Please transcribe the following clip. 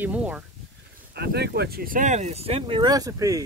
More. I think what she said is send me recipes.